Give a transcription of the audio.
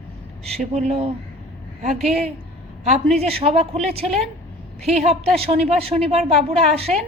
সে বলল, আগে আপনি যে সভা খুলেছিলেন, ফি হপ্তায় শনিবার শনিবার বাবুরা আসেন।